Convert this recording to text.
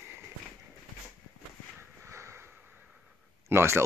Nice little